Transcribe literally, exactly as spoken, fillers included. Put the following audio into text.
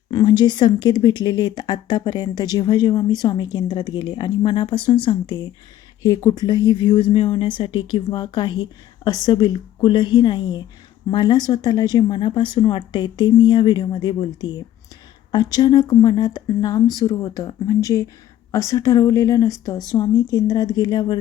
म्हणजे संकेत भेटलेले आहेत आत्तापर्यंत जेव्हा जेव्हा मी स्वामी केंद्रात गेले. आणि मनापासून सांगते, हे कुठलंही व्ह्यूज मिळवण्यासाठी किंवा काही असं बिलकुलही नाही आहे. मला स्वतःला जे मनापासून वाटतंय ते मी या व्हिडिओमध्ये बोलते आहे. अचानक मनात नाम सुरू होतं, म्हणजे असं ठरवलेलं नसतं. स्वामी केंद्रात गेल्यावर.